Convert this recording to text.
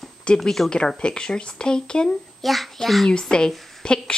Did we go get our pictures taken? Yeah. Can you say pictures?